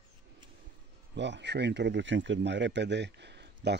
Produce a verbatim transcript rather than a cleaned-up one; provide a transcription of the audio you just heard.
Da? Și o introducem cât mai repede. Dacă